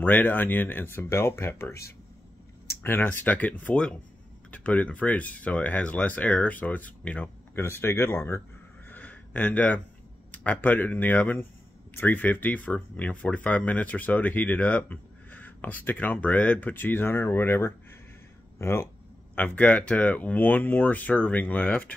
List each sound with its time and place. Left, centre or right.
0.0 s speech: left
7.6 s speech: left
8.8 s a sound: left
10.3 s speech: left
19.3 s speech: left